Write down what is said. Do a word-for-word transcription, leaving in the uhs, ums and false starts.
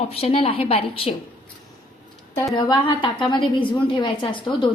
Optional आहे बारीक शेव. तर रवा हा ताकामध्ये भिजवून ठेवायचा असतो दोन.